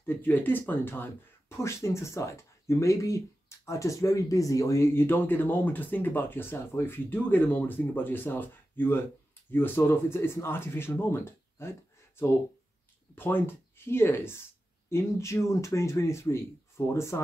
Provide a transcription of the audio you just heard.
that you at this point in time push things aside. You maybe are just very busy, or you don't get a moment to think about yourself, or if you do get a moment to think about yourself, you are sort of, it's an artificial moment, right? So point here is, in June 2023, for the